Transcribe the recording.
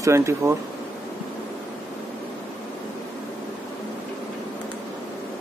24।